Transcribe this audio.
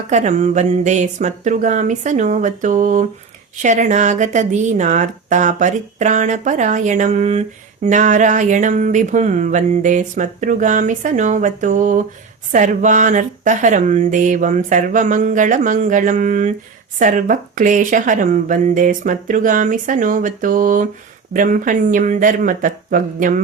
करं वन्दे स्मतृगामि सनोवतु। शरणागतदीनार्ता परित्राणपरायणं नारायणं विभुं वन्दे स्मतृगामि सनोवतु। सर्वानर्थहरं देवं सर्वमङ्गलमङ्गलं सर्वक्लेशहरं वन्दे स्मतृगामि सनोवतु। ब्रह्मण्यं धर्मतत्त्वज्ञं।